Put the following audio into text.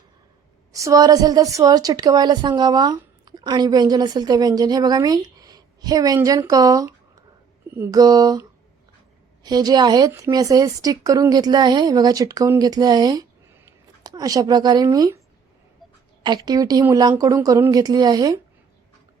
स्वर असेल तर स्वर चिटकवायला सांगावा आणि व्यंजन असेल तर व्यंजन. हे बघा, मी हे व्यंजन क, ग हे जे आहेत मी असं हे स्टिक करून घेतलं आहे. बघा, चिटकवून घेतले आहे. अशा प्रकारे मी ॲक्टिव्हिटी ही मुलांकडून करून घेतली आहे.